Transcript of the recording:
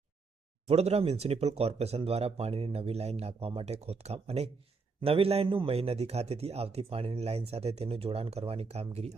Vadodara municipal corporation દ્વારા પાણીની નવી લાઇન નાખવા માટે ખોદકામ અને નવી લાઇનનું મહી નદી ખાતેથી આવતી પાણીની લાઇન સાથે તેનું જોડાણ કરવાની કામગીરી.